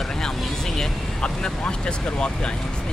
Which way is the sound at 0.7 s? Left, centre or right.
Centre.